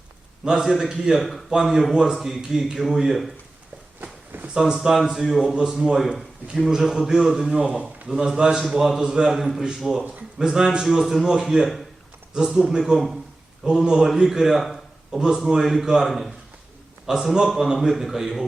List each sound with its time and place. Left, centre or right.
0.4 s a man's voice: centre
4.5 s a man's voice: centre
7.6 s speech: right
8.0 s a man's voice: centre
12.5 s a man's voice: centre
12.8 s a man's voice: centre
13.7 s a man's voice: centre
14.3 s a sound: centre
15.4 s a man's voice: centre
17.1 s a man's voice: centre